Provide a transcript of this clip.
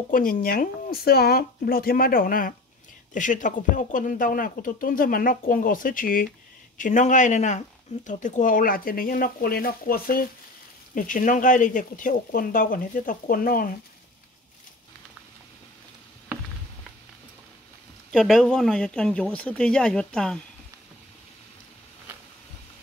Cô nhẹ nhàng sữa lo thêm má đầu nè thì sự tao cũng phải cô tân tao nè cô tôi tuân ra mà nó cuồng gò sữa chỉ nó ngay này nè thầu thì cô âu lại cho nên nó cô lên nó cô sữa thì chỉ nó ngay đi thì cô theo con tao còn thế tao con nó cho đỡ vào nó cho vô sữa thì ra vô ta.